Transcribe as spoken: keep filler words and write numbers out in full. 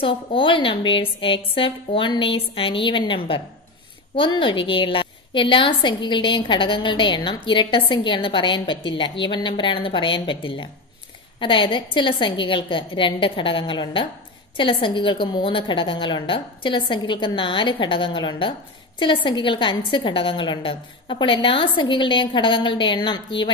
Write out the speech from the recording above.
Of all numbers except one is an even number. ഒന്നൊഴികെയുള്ള എല്ലാ സംഖ്യകളുടെയും ഘടകങ്ങളുടെ എണ്ണം ഇരട്ട സംഖ്യയാണെന്ന് പറയാൻ പറ്റില്ല, ഈവൻ നമ്പറാണെന്ന് പറയാൻ പറ്റില്ല. അതായത് ചില സംഖ്യകൾക്ക് രണ്ട് ഘടകങ്ങളുണ്ട്, ചില സംഖ്യകൾക്ക് മൂന്ന് ഘടകങ്ങളുണ്ട്, ചില സംഖ്യകൾക്ക് നാല് ഘടകങ്ങളുണ്ട്, ചില സംഖ്യകൾക്ക് അഞ്ച് ഘടകങ്ങളുണ്ട്. അപ്പോൾ എല്ലാ സംഖ്യകളുടെയും ഘടകങ്ങളുടെ എണ്ണം ഈവൻ.